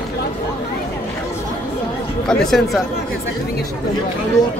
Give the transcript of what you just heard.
Qanday sensa?